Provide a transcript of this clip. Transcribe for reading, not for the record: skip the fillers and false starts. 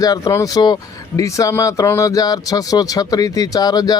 300, ડીસામાં 3636થી 4000.